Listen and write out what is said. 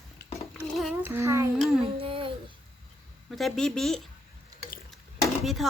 เห็นไข่มันเลย ไม่ใช่บีบี บีบีท